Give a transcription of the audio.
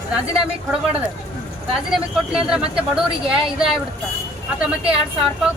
ರಾಜೀನಾಮೆ ಕೊಡಬಾರ್ದು. ರಾಜೀನಾಮೆ ಕೊಟ್ಲಿ ಅಂದ್ರೆ ಮತ್ತೆ ಬಡವರಿಗೆ ಇದಾಗ್ಬಿಡುತ್ತೆ. ಅಥವಾ ಮತ್ತೆ 2000 ರೂಪಾಯಿ.